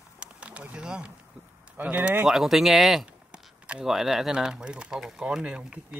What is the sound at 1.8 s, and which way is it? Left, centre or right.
Speech, right.